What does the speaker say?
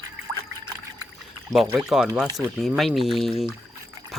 บอกไว้ก่อนว่าสูตรนี้ไม่มี